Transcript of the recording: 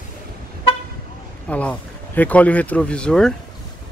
Olha lá, ó. Recolhe o retrovisor.